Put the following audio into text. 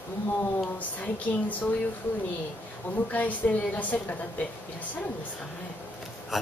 もう最近そういうふうにお迎えしていらっしゃる方っていらっしゃるんですかね。